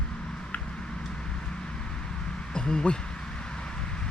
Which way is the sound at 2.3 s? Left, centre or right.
Left.